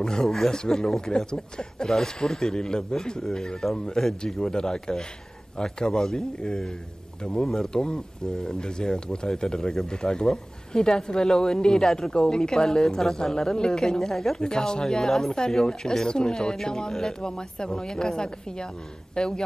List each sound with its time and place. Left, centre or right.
0.0 s speech: centre